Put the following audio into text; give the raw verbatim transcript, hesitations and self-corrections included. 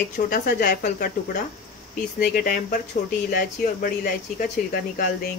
एक छोटा सा जायफल का टुकड़ा। पीसने के टाइम पर छोटी इलायची और बड़ी इलायची का छिलका निकाल देंगे।